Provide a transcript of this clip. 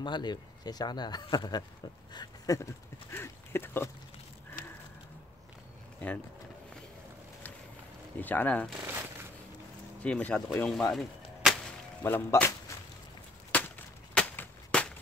Mahal eh. Pasensya ka na. Ito. Ayan. Pasensya ka na. Kasi masyado ko yung malamba.